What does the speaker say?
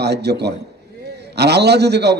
সাহায্য করেন। আর আল্লাহ যদি কাউকে